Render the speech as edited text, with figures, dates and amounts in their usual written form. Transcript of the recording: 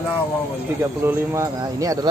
35. Nah, ini adalah